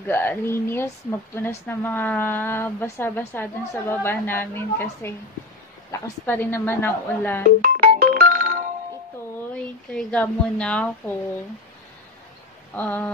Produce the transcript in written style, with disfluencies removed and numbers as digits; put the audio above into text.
Maglinis, magpunas ng mga basa-basa dun sa baba namin kasi lakas pa rin naman ng ulan. So, ito, kahiga muna ako.